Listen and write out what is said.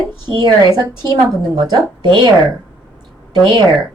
Here에서 t만 붙는 거죠. There, there.